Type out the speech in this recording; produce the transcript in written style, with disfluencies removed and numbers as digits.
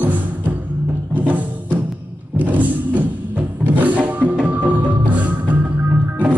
(no speech)